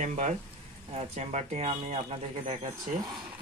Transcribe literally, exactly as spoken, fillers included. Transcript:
Chamber, চেম্বারটি আমি আপনাদেরকে দেখাচ্ছি।